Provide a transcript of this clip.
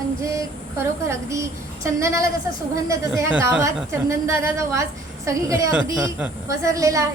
म्हणजे खरोखर अगदी चंदनाला जसा सुगंध, तसं ह्या गावात चंदनदादाचा वास सगळीकडे अगदी पसरलेला आहे.